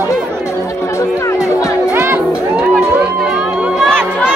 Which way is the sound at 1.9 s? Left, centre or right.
Right.